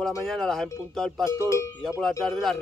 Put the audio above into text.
Por la mañana las ha empuntado el pastor y ya por la tarde las